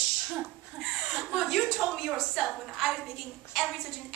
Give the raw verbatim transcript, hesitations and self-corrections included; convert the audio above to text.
Well, you told me yourself when I was making every such an